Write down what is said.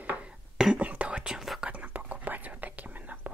Это очень выгодно покупать вот такими наборами.